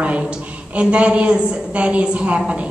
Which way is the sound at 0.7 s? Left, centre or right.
Centre.